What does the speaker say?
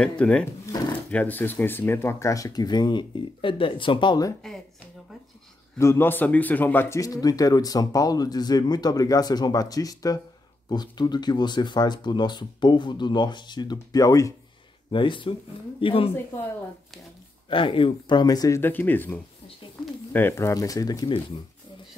Né? Já dos seus conhecimentos, uma caixa que vem... É de São Paulo, né? É, de São João Batista. Do nosso amigo seu João Batista, do interior de São Paulo, dizer muito obrigado, seu João Batista, por tudo que você faz pro nosso povo do norte do Piauí. Não é isso? Uhum. E eu não sei qual é o lado que é. É, eu provavelmente seja daqui mesmo. Acho que é aqui mesmo. É, provavelmente seja daqui mesmo.